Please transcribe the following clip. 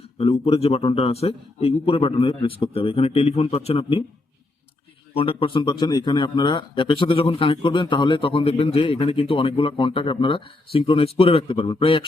তাহলে উপরের যে বাটনটা আছে এই উপরের বাটনে প্রেস করতে হবে। এখানে টেলিফোন পাচ্ছেন আপনি, কন্ট্যাক্ট পার্সন পাচ্ছেন। এখানে আপনারা অ্যাপের সাথে যখন কানেক্ট করবেন তাহলে তখন দেখবেন যে এখানে কিন্তু অনেকগুলো কন্ট্যাক্ট আপনারা সিঙ্ক্রোনাইজ করে রাখতে পারবেন। প্রায়